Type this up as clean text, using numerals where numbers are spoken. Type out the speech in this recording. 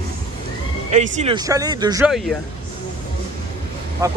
Et ici le chalet de Joy.